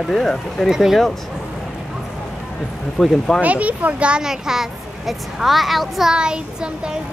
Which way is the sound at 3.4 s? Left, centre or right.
Right.